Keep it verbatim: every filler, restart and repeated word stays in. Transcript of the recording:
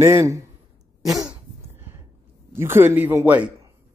Then you couldn't even wait.